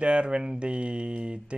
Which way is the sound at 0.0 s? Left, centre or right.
Right.